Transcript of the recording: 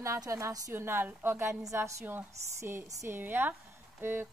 Kowòdonatè nasyonal òganizasyon CEA.